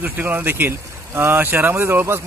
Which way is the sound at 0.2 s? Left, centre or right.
Right.